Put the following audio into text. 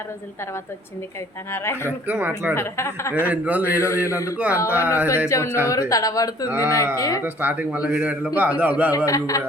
రోజుల తర్వాత వచ్చింది కవిత నారాయణ. కరెక్ట్గా మాట్లాడు. ఇన్ని రోజులు వీడియో తీయనందుకు అంత అవును, కొంచెం నోరు తడబడుతుంది నాకు. అంటే స్టార్టింగ్ మళ్ళీ వీడియో పెట్టలేపు అదో అదో అదో.